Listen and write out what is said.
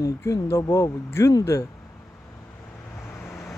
Gündə bu, gündür.